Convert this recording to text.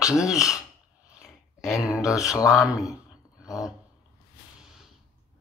Cheese and the salami, you know.